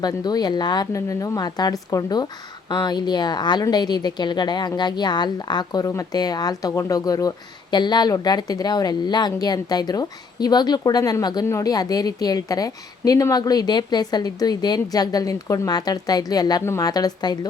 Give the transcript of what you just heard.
ಬಂದು ಎಲ್ಲಾರನ್ನೂ ಮಾತಾಡಿಸ್ಕೊಂಡು, ಇಲ್ಲಿ ಹಾಲಿನ ಡೈರಿ ಇದೆ ಕೆಳಗಡೆ, ಹಂಗಾಗಿ ಹಾಲು ಹಾಕೋರು ಮತ್ತು ಹಾಲು ತೊಗೊಂಡೋಗೋರು ಎಲ್ಲ ಅಲ್ಲಿ ಓಡಾಡ್ತಿದ್ರೆ ಅವರೆಲ್ಲ ಹಂಗೆ ಅಂತಾಯಿದ್ರು. ಇವಾಗಲೂ ಕೂಡ ನನ್ನ ಮಗನ ನೋಡಿ ಅದೇ ರೀತಿ ಹೇಳ್ತಾರೆ, ನಿನ್ನ ಮಗಳು ಇದೇ ಪ್ಲೇಸಲ್ಲಿದ್ದು ಇದೇ ಜಾಗದಲ್ಲಿ ನಿಂತ್ಕೊಂಡು ಮಾತಾಡ್ತಾಯಿದ್ಲು, ಎಲ್ಲರನ್ನೂ ಮಾತಾಡಿಸ್ತಾ ಇದ್ಲು.